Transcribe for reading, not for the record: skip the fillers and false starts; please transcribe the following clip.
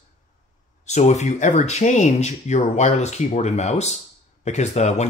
So if you ever change your wireless keyboard and mouse, because the one